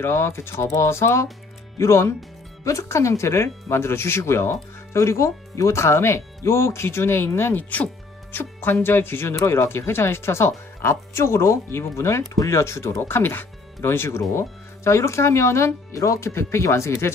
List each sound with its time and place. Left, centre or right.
0.0 s speech: left
13.0 s speech: left